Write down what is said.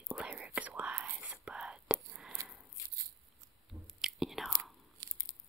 Lyrics wise, but you know.